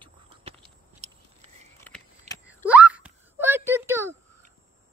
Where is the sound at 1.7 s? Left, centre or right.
Centre.